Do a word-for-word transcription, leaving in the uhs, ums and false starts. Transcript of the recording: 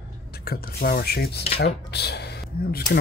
to cut the flower shapes out. I'm just gonna